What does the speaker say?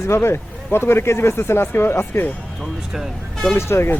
ভাবে কত করে কেজি বেচতেছেন আজকে? আজকে 40 টাকা। 40 টাকা কেজি।